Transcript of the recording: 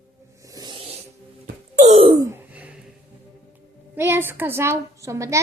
Ну, я сказав, що мене.